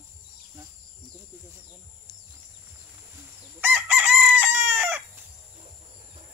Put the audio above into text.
Na, ito sa kuna.